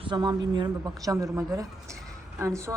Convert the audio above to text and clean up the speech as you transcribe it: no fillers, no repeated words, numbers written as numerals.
Zaman bilmiyorum. Bir bakacağım duruma göre. Yani son.